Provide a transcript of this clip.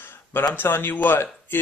But I'm telling you what,